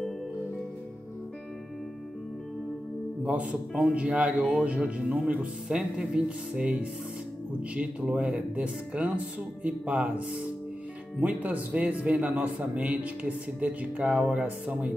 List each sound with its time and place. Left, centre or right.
3.3 s speech: right